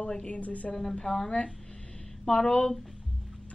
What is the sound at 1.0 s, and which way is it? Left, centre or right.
Speech, centre.